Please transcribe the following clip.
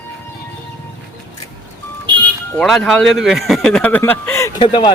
কড়া ঝাল দিয়ে দিবে যাতে না খেতে পারে।